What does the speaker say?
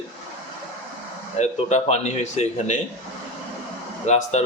এতটা পানি হয়েছে এখানে রাস্তার।